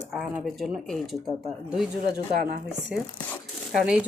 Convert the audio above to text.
আহনাফের জন্য এই জুতাটা, দুই জোড়া জুতা আনা হয়েছে, কারণ এই।